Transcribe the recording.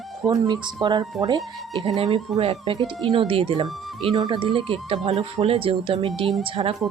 ক্ষণ মিক্স করার পরে এখানে আমি পুরো এক প্যাকেট ইনো দিয়ে দিলাম। ইনোটা দিলে কেকটা ভালো ফোলে, যেহেতু আমি ডিম ছাড়া।